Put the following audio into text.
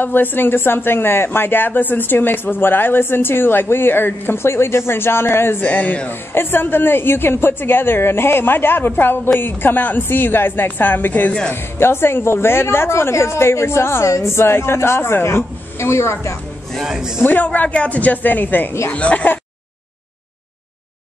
Listening to something that my dad listens to mixed with what I listen to. Like, we are completely different genres, and it's something that you can put together. And hey, my dad would probably come out and see you guys next time because y'all sang Volver. That's one of his favorite songs. Like, that's awesome. And we rocked out. Nice. We don't rock out to just anything. Yeah.